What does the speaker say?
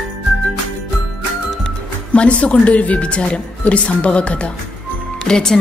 മനസ്സുകൊണ്ടൊരു വ്യഭിചാരം, ഒരു സംഭവകഥ. രചന.